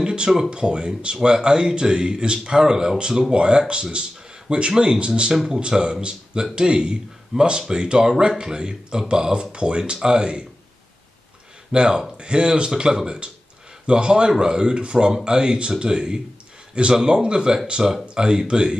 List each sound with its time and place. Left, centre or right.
0.0 s a sound: right
0.5 s speech: right
11.7 s speech: right
17.8 s speech: centre